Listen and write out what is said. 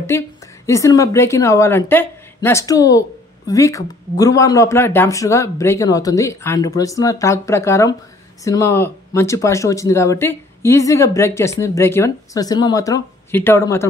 ఈ cinema break in అవ్వాలంటే next week గురువారం లోపల డ్యామ్ షూర్గా బ్రేక్ ఇన్ అవుతుంది. అండ్ ఇప్పుడు వచ్చిన టాక్ ప్రకారం సినిమా మంచి పాజిటివ్ వచ్చింది కాబట్టి ఈజీగా బ్రేక్ చేస్తుంది break even. So cinema మాత్రం హిట్ అవ్వడం మాత్రం.